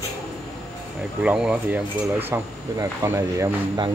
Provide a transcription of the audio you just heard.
Đấy, cục lóng của nó thì em vừa lấy xong, tức là con này thì em đang.